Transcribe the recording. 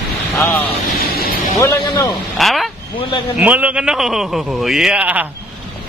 Ah. Mule ngeno. Apa? Mule ngeno. Mule ngeno. Iya.